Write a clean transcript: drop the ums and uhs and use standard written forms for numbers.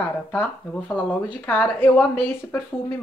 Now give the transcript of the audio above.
Cara, tá? Eu vou falar logo de cara. Eu amei esse perfume.